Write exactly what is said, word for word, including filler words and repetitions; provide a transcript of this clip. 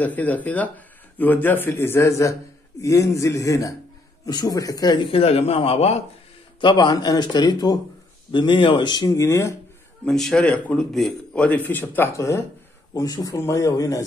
كده كده يوديها في الازازه، ينزل هنا. نشوف الحكاية دي كده يا جماعة مع بعض. طبعا أنا اشتريته ب مية وعشرين جنيه من شارع كلوت بيك، وادي الفيشه بتاعته اهي، ونشوف المية وهي نازله.